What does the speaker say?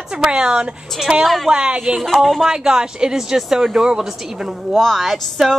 Around, tail wagging. Oh my gosh, it is just so adorable just to even watch. So